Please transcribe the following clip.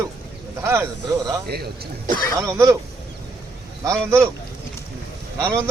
రా, బ్రో, రా. 400, 400, 400.